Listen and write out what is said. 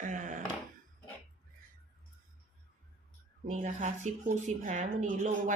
นี่แหละค่ะ 10 คู่ 10 หาง มื้อนี้ลงวั